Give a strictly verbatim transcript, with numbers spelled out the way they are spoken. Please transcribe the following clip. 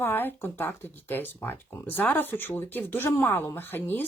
Контакти дітей з батьком. Зараз у чоловіків дуже мало механізмів.